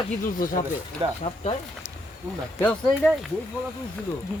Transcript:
কি তুলছো সাপে? সাপটায় ব্যবসায়ীরা যেই ফলা তুলছিল।